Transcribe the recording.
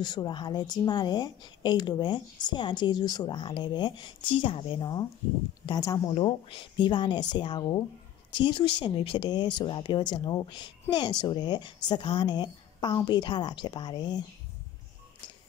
ဆိုတာဟာလည်းကြီးမားတယ်။အဲ့လိုပဲဆရာကျေးဇူးဆိုတာဟာလည်းပဲကြီးတာပဲနော်။ဒါကြောင့်မို့လို့မိဘနဲ့ဆရာကိုကျေးဇူးရှင်တွေဖြစ်တယ်ဆိုတာပြောချင်လို့နှင့်ဆိုတဲ့စကားနဲ့ပေါင်းပေးထားတာဖြစ်ပါတယ်။